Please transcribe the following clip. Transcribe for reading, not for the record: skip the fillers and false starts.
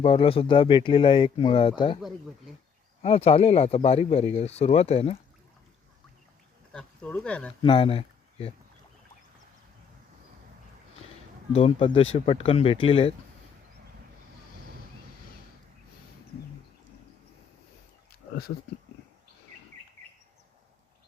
बारला सुद्धा भेटलेला आहे एक मुळा आता. बारीक बारीक भेटले. हा चालेल, आता बारीक बारीक आहे, सुरुवात आहे ना. सोडू काय ना? नाही नाही, घे. दोन पद्धतशीर पटकन भेटलेले आहेत. असंच.